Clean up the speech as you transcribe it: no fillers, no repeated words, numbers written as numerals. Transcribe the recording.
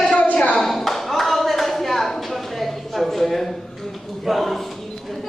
Ciocia! O, teraz ja poproszę jakiś Proszę uprzejmie.